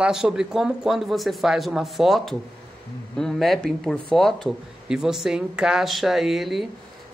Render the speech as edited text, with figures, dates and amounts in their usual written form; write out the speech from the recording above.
Sobre como quando você faz uma foto, um mapping por foto, e você encaixa ele.